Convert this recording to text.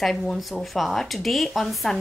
I've worn so far. Today on Sunday.